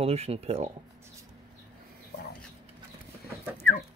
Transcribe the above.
Evolution Pill. Wow.